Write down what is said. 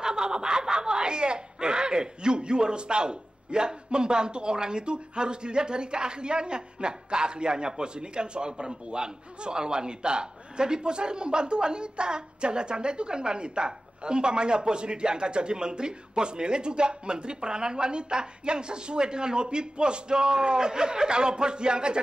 Apa-apa, Bos. Iya. You harus tahu. Ya, membantu orang itu harus dilihat dari keahliannya. Nah, keahliannya bos ini kan soal perempuan, soal wanita. Jadi bos harus membantu wanita. Janda-janda itu kan wanita. Umpamanya bos ini diangkat jadi menteri, bos milih juga menteri peranan wanita yang sesuai dengan hobi bos dong. Kalau bos diangkat jadi